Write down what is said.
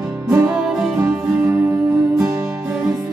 Running through this.